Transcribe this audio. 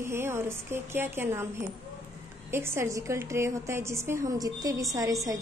हैं और उसके क्या क्या नाम हैं। एक सर्जिकल ट्रे होता है जिसमें हम जितने भी सारे।